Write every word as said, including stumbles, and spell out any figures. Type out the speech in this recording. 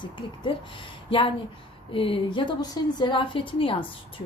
Eksikliktir. Yani e, ya da bu senin zarafetini yansıtıyor.